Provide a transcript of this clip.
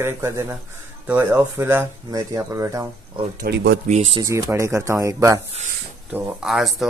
कर देना। तो और फिलहाल मैं तो यहाँ पर बैठा हूँ और थोड़ी बहुत BSTC की पढ़ाई करता हूँ एक बार। तो आज तो।